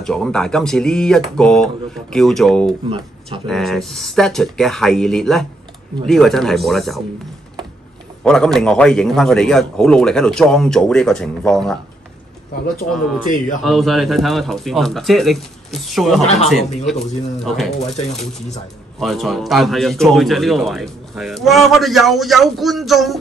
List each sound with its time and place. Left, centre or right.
0.0 s a man's voice: centre
8.2 s a man's voice: centre
13.6 s a man's voice: centre
17.7 s speech: left
18.9 s a man's voice: centre